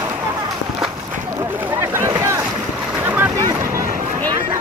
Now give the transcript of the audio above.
Taga saan ka? Kamatis.